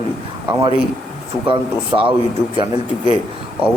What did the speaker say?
আমার এই সুকান্ত সাউ ইউটিউব চ্যানেলটিকে।